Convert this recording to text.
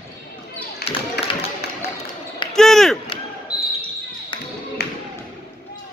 Get him!